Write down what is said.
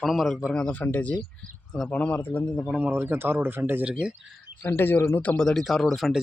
பனைமரம் இருக்குது பாருங்கள், அதான் ஃப்ரண்டேஜ். அந்த பனை மரத்துலேருந்து இந்த பனை மரம் வரைக்கும் தார் ரோடு ஃப்ரண்டேஜ் இருக்குது. ஃப்ரண்டேஜ் ஒரு 150 அடி தார் ரோடு ஃப்ரண்டேஜ்.